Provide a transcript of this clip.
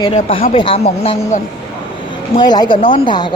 เด้อ ไป เฮาไปหาหม่องนั่งก่อน เมื่อยหลายก็นอนถ่าก่อน